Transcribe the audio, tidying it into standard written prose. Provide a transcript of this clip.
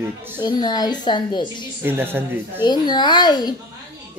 In rye sandwich. In a sandwich. In rye.